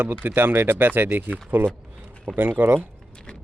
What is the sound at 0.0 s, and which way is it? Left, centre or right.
Speech, right.